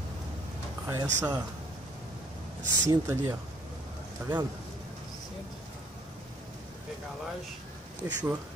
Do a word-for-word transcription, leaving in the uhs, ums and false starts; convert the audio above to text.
A essa cinta ali, ó. Tá vendo? Cinta. Pegar a laje. Fechou.